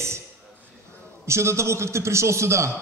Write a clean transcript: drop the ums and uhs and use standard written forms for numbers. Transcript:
Еще до того, как ты пришел сюда.